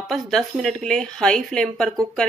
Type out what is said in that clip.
वापस 10 मिनट के लिए हाई फ्लेम पर कुक करें।